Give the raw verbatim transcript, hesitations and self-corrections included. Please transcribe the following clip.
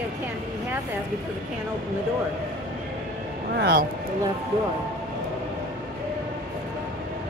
I can't have that because I can't open the door. Wow. The left door.